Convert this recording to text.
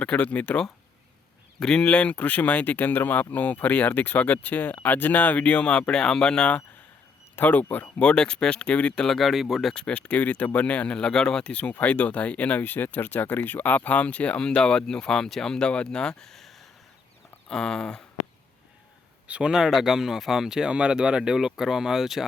ખેડૂત મિત્રો, ગ્રીનલેન્ડ કૃષિ માહિતી કેન્દ્રમાં આપનું ફરી હાર્દિક સ્વાગત છે. આજના વિડીયોમાં આપણે આંબાના થડ ઉપર બોર્ડેક્સ પેસ્ટ કેવી રીતે લગાડવી, બોર્ડેક્સ પેસ્ટ કેવી રીતે બને અને લગાડવાથી શું ફાયદો થાય એના વિશે ચર્ચા કરીશું. આ ફાર્મ છે અમદાવાદનું ફાર્મ છે. અમદાવાદના સોનારડા ગામનું આ ફાર્મ છે. અમારા દ્વારા ડેવલપ કરવામાં આવ્યું છે.